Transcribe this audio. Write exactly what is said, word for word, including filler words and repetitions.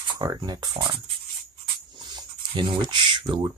coordinate form, in which we would